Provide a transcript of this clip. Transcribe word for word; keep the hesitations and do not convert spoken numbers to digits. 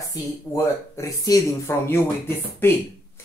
were receding from you with this speed.